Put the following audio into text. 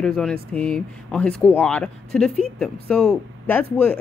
On his team, on his squad, to defeat them. So that's what